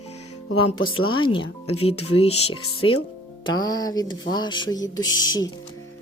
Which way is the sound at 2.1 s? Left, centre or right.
Left.